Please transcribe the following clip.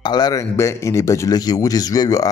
Alerengbe in Ibeju-Lekki, which is where we are.